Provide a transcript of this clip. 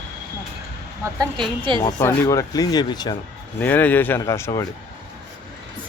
మొత్తం క్లీన్ చేసి మొత్తం అన్నీ కూడా క్లీన్ చేయించాను, నేనే చేశాను కష్టపడి.